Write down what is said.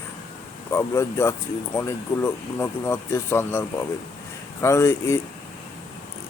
আপনার যাত্রী অনেকগুলো নতুনত্বের সন্ধান পাবেন, কারণ।